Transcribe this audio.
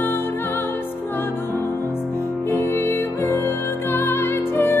Our struggles, He will guide you.